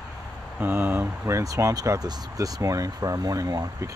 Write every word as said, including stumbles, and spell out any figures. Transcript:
Um, we're in Swampscott this, this morning for our morning walk because